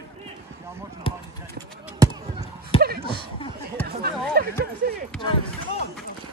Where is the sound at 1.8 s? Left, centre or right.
Centre.